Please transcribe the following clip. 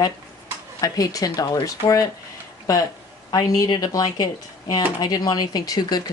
I paid $10 for it, but I needed a blanket and I didn't want anything too good.